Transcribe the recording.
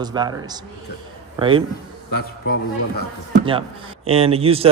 Those batteries, Okay. right? That's probably what happened. Yeah. And it used